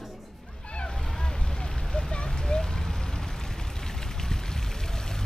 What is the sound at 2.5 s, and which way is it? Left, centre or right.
Vehicle, left.